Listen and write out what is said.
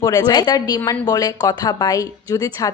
পড়ে যায়। Weather demand বলে কথা ভাই, যদি।